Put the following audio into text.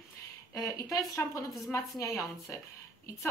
I to jest szampon wzmacniający. I co